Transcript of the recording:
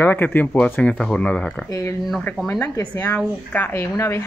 ¿Cada qué tiempo hacen estas jornadas acá? Nos recomiendan que sea una vez.